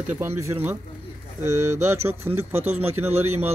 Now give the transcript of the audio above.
Yapan bir firma. Daha çok fındık patoz makineleri imalat.